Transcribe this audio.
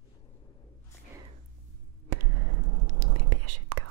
Maybe I should go.